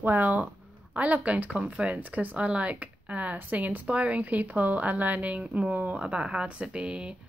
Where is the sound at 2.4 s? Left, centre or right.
Right.